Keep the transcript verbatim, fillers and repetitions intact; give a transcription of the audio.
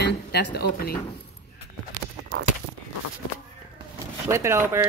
That's the opening. Flip it over.